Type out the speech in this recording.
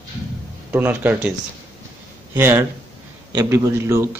Toner cartridge. Here everybody look.